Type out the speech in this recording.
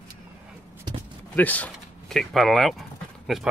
This kick panel out. This